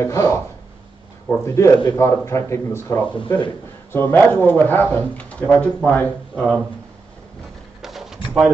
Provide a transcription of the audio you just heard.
Cutoff. Or if they did, they thought of taking this cutoff to infinity. So imagine what would happen if I took my, if I